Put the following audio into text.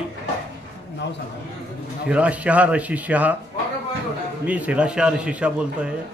नाव सांगा. सिराज शहा रशीद शहा. मी सिराज शहा रशीद शहा बोलतो आहे.